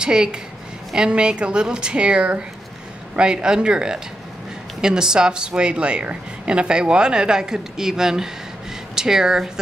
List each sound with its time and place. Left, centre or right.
0.0 s a woman's voice: centre